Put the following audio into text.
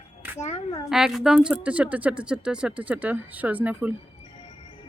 একদম ছোট্ট ছোট্ট ছোট্ট ছোট্ট ছোট্ট ছোট্ট সজনে ফুল।